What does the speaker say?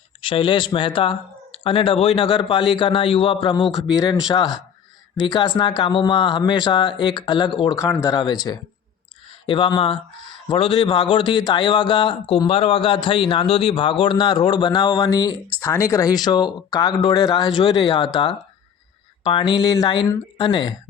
શૈલેષ મહેતા અને ડભોઈ નગરપાલિકાના યુવા પ્રમુખ બિરેન શાહ વિકાસના કામોમાં હંમેશા એક અલગ ઓળખાણ ધરાવે છે. એવામાં વડોદરી ભાગોળથી તાઈવાગા, કુંભારવાગા થઈ નાંદોદી ભાગોળના રોડ બનાવવાની સ્થાનિક રહીશો કાગડોળે રાહ જોઈ રહ્યા હતા. પાણીની લાઇન અને